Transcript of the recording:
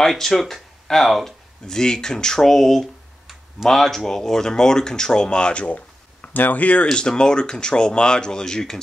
I took out the control module, or the motor control module. Now here is the motor control module, as you can